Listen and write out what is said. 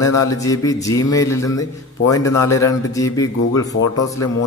4 GB, ജിമെയിലിൽ നിന്ന് 0.42 GB, Google ഫോട്ടോസിൽ.